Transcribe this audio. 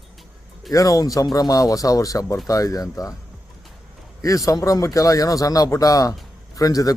ಏನೋ ಒಂದು ಸಂಭ್ರಮ, ಹೊಸ ವರ್ಷ ಬರ್ತಾ ಇದೆ ಅಂತ. ಈ ಸಂಭ್ರಮಕ್ಕೆಲ್ಲ ಏನೋ ಸಣ್ಣ ಪುಟ್ಟ ಫ್ರೆಂಡ್ಸ್ ಜೊತೆ.